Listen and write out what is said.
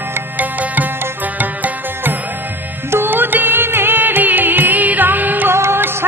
দুদিনেরই রঙ্গ।